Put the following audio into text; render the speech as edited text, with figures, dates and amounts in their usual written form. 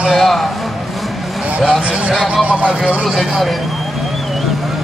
La tercera copa para el Fiebrú, señores.